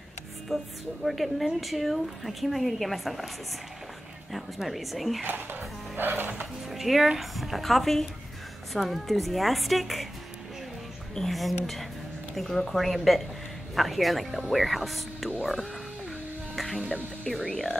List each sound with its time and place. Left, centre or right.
0.5 s speech: centre
4.6 s speech: centre
5.2 s speech: right
6.7 s speech: centre
11.1 s speech: centre
16.5 s music: centre
17.5 s speech: centre